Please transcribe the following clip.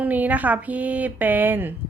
รงนี้นะคะพี่เป็น